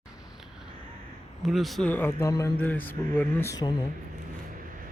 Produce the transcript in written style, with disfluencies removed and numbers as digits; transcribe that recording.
Burası Adnan Menderes Bulvarı'nın sonu.